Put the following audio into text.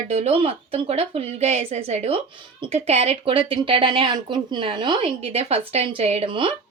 లడ్డూలు మొత్తం కూడా ఫుల్గా వేసేసాడు. ఇంకా క్యారెట్ కూడా తింటాడనే అనుకుంటున్నాను. ఇంక ఇదే ఫస్ట్ టైం చేయడము.